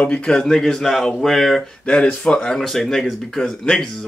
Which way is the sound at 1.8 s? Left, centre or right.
Centre.